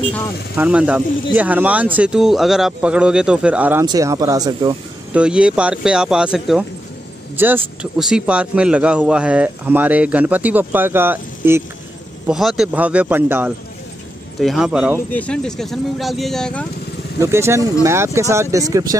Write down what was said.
हनुमान धाम। ये हनुमान सेतु अगर आप पकड़ोगे तो फिर आराम से यहाँ पर आ सकते हो। तो ये पार्क पे आप आ सकते हो। जस्ट उसी पार्क में लगा हुआ है हमारे गणपति बप्पा का एक बहुत ही भव्य पंडाल। तो यहाँ पर आओ। लोकेशन डिस्क्रिप्शन में भी डाल दिया जाएगा, लोकेशन मैप के साथ डिस्क्रिप्शन।